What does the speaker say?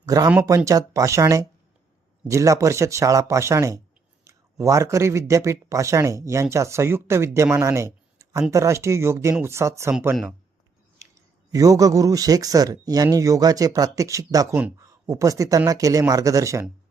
ग्रामपंचायत पाषाणे, जिल्हा परिषद शाळा पाषाणे, वारकरी विद्यापीठ पाषाणे यांच्या संयुक्त विद्यमानाने आंतरराष्ट्रीय योग दिन उत्साहात संपन्न. योगगुरू शेख सर यांनी योगाचे प्रात्यक्षिक दाखवून उपस्थितांना केले मार्गदर्शन.